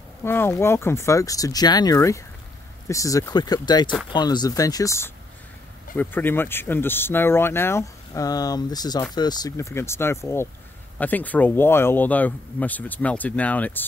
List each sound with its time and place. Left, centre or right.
0.2 s speech: centre